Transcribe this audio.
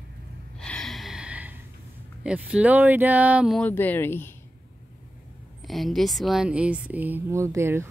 A Florida mulberry. And this one is a mulberry.